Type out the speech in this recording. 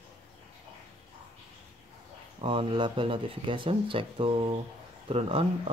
On label notification, check to turn on.